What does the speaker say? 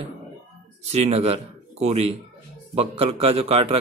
श्रीनगर, कोरी। Buckle का जो काटरा।